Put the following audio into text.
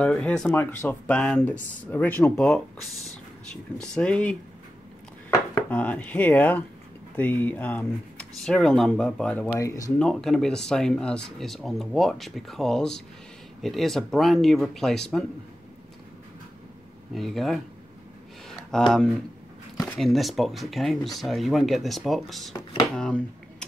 So here's the Microsoft Band, its original box, as you can see. Here, the serial number, by the way, is not going to be the same as is on the watch because it is a brand new replacement. There you go. In this box it came, so you won't get this box.